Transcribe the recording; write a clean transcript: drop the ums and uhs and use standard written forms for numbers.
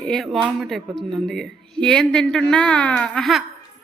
Vomit అయిపోతుంది అందుకే. ఏం తింటున్నా ఆహా.